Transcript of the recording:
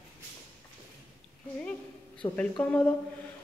Okay. Súper cómodo.